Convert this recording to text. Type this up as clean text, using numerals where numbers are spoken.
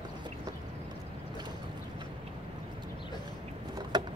(no speech)